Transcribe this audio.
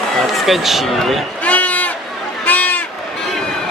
Отскочили.